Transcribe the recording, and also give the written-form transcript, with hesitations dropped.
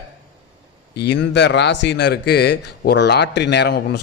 இந்த ராசினருக்கு ஒரு லாட்ரி நேரம் அப்படின்னு.